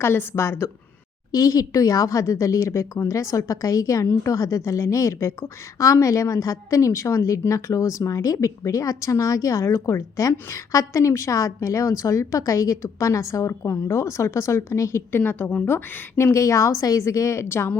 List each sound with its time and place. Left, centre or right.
0.0 s a woman's voice: left
1.3 s a woman's voice: left
15.2 s a woman's voice: left